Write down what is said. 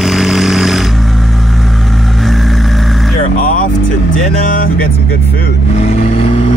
We are off to dinner to get some good food.